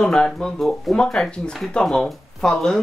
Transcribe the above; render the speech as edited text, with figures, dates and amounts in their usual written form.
Leonardo mandou uma cartinha escrita à mão, falando.